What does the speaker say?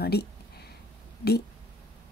り、り。